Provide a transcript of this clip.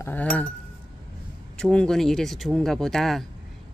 아, 좋은 거는 이래서 좋은가 보다.